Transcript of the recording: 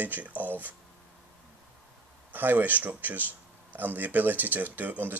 Of highway structures and the ability to